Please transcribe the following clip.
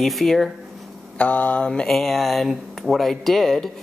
Beefier. And what I did